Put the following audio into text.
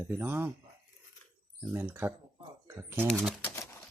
พี่น้อง แม่นคัก คักแฮงเนาะ